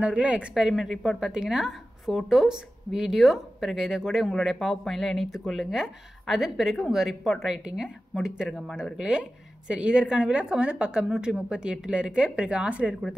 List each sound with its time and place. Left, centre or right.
0.0 s a woman's voice: centre